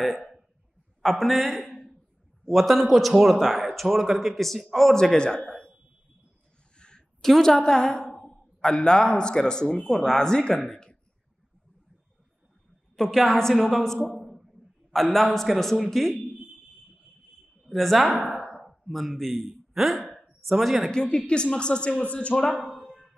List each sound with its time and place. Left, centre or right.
0.0 s a man's voice: centre
5.1 s speech: centre
6.8 s a sound: centre
7.2 s a man's voice: centre
8.1 s a sound: centre
8.5 s speech: centre
10.7 s throat clearing: centre
12.9 s a man's voice: centre
14.1 s a sound: centre
15.3 s a man's voice: centre
17.6 s a man's voice: centre
20.2 s a sound: centre
20.9 s speech: centre
22.6 s tap: right